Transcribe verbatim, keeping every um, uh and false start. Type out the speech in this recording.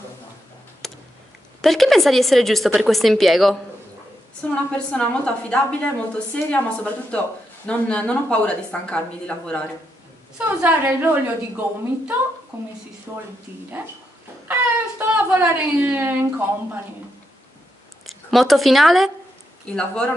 Perché pensa di essere giusto per questo impiego? Sono una persona molto affidabile, molto seria, ma soprattutto non, non ho paura di stancarmi di lavorare. So usare l'olio di gomito, come si suol dire, e sto a lavorare in, in company. Motto finale? Il lavoro.